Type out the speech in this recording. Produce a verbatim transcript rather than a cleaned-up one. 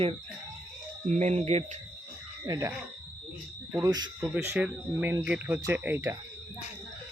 Main gate এটা, পুরুষ প্রবেশের মেন গেট হচ্ছে এইটা।